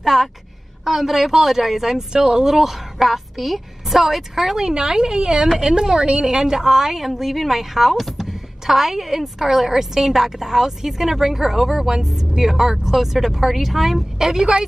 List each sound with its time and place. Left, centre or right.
0.0 s a woman's voice: centre
2.1 s a woman's voice: right
2.5 s a woman's voice: centre
4.6 s a woman's voice: right